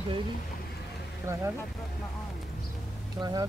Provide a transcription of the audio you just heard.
Baby? Can I have it? I broke my arm. Can I have